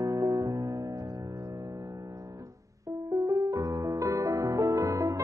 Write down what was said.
(no speech)